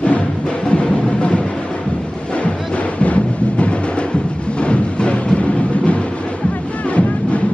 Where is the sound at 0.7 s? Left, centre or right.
Left.